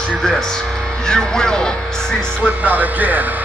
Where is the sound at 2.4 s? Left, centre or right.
Right.